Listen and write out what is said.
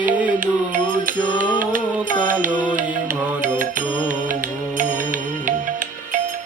দু চোখ আলোয় ভর প্রভু।